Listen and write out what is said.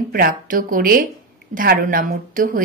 প্রাপ্ত করে ধারণামূর্ত।